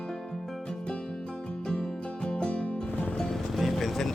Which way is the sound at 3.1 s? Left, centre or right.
Centre.